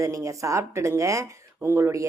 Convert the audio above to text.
நீங்கள் சாப்பிட்டுடுங்க. உங்களுடைய.